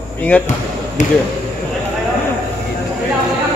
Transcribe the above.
Ingat. Video.